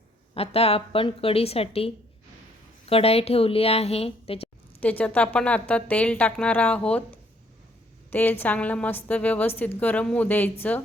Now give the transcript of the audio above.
आता आपण कढीसाठी कढाई ठेवली आहे, त्याच्यात आपण आता तेल टाकणार आहोत. तेल चांगलं मस्त व्यवस्थित गरम होऊ द्यायचं.